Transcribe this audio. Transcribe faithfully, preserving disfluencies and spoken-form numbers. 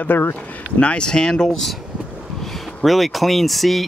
Nice handles, really clean seat.